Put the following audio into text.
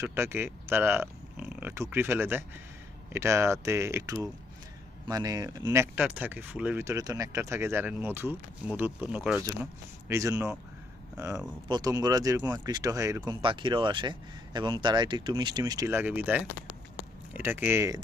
কেশরটাকে তারা ঠুকরি ফেলে দেয়। এটাতে একটু মানে নেকটার থাকে, ফুলের ভিতরে তো নেকটার থাকে জানেন, মধু মধু উৎপন্ন করার জন্য। এই জন্য পতঙ্গরা যেরকম আকৃষ্ট হয় এরকম পাখিরাও আসে এবং তারা এটা একটু মিষ্টি মিষ্টি লাগে বিদায় এটাকে।